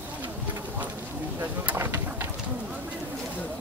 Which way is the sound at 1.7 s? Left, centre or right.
Right.